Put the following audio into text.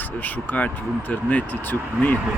Шукати в інтернеті цю книгу.